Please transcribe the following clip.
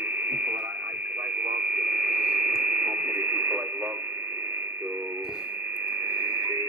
People that because I've loved them, so many people I've loved, so they.